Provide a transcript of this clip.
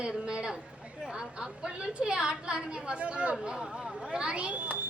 లేదు మేడం, అప్పటి నుంచి అట్లాగనే వస్తున్నాం మేము. కానీ.